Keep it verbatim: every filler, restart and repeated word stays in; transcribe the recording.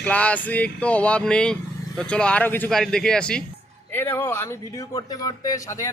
Classic তো অভাব নেই। তো চলো আরও কিছু গাড়ি দেখে আসি। এই দেখো, আমি ভিডিও করতে করতে সাথে।